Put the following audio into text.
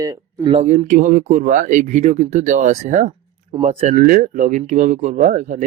Log in কিভাবে করবা এই ভিডিও কিন্তু দেওয়া আছে। হ্যাঁ, তোমার চ্যানেলে লগ ইন কিভাবে করবা এখানে।